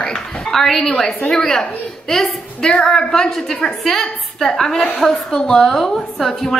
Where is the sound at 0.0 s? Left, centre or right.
Centre.